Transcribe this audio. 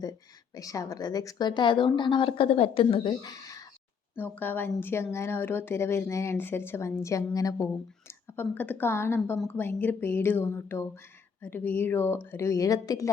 പക്ഷെ അവരത് എക്സ്പേർട്ട് ആയതുകൊണ്ടാണ് അവർക്കത് പറ്റുന്നത്. നോക്കുക, വഞ്ചി അങ്ങനെ ഓരോ തിര വരുന്നതിനനുസരിച്ച് വഞ്ചി അങ്ങനെ പോകും. അപ്പം നമുക്കത് കാണുമ്പോൾ നമുക്ക് ഭയങ്കര പേടി തോന്നും കേട്ടോ. അവർ വീഴുമോ? അവർ വീഴത്തില്ല.